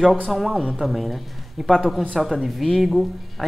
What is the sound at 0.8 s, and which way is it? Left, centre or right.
Speech, centre.